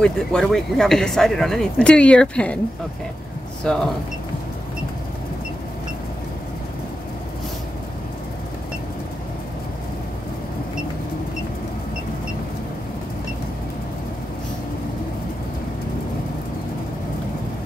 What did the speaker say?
What do we haven't decided on anything. Do your pin. Okay, so.